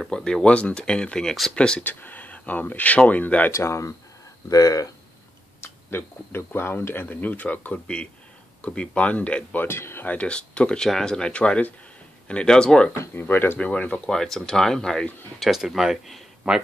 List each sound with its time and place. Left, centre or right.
0.1 s speech: centre
1.8 s speech: left
3.5 s speech: left
5.6 s speech: left
7.1 s speech: left
7.8 s speech: left
9.6 s speech: left
10.0 s speech: left
12.9 s speech: left
13.6 s speech: left
14.1 s speech: centre
15.3 s speech: centre